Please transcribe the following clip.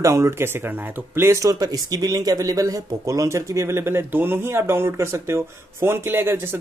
Download कैसे करना है, तो प्ले स्टोर पर इसकी भी लिंक अवेलेबल है, पोको लॉन्चर की भी अवेलेबल है, दोनों ही आप डाउनलोड कर सकते हो। फोन के लिए अगर जैसे।